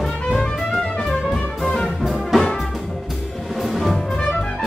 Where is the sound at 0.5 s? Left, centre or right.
Centre.